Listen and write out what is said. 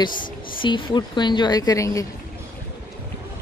Sea food को enjoy करेंगे।